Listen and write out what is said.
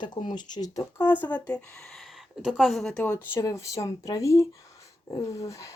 Комусь щось доказувати, от, що ви в всьому праві.